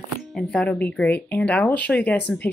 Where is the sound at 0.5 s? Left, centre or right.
Centre.